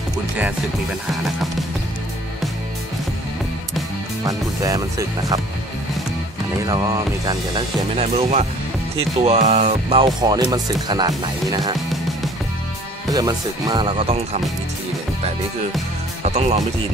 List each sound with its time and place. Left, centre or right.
1.1 s music: centre
4.2 s speech: centre
6.6 s speech: centre
13.1 s speech: centre
16.3 s speech: right